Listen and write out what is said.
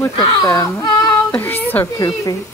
Look at them. They're so goofy.